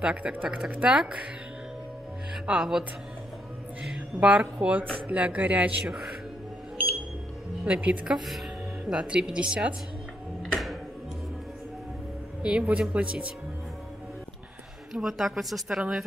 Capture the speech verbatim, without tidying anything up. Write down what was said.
Так, так, так, так, так. А, вот баркод для горячих напитков. Да, три пятьдесят. И будем платить. Вот так вот со стороны.